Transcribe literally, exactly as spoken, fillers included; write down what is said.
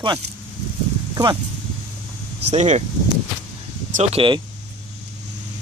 Come on. Come on. Stay here. It's okay.